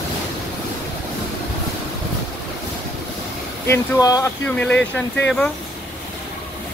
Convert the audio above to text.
Into our accumulation table.